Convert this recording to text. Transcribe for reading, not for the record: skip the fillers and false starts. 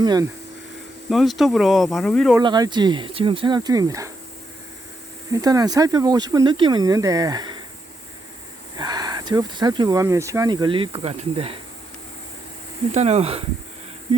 아니면 논스톱으로 바로 위로 올라갈지 지금 생각 중입니다. 일단은 살펴보고 싶은 느낌은 있는데, 야, 저거부터 살피고 가면 시간이 걸릴 것 같은데 일단은.